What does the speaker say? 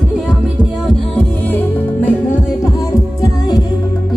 เที่ยวไม่เที่ยวไหน ไม่เคยปันใจ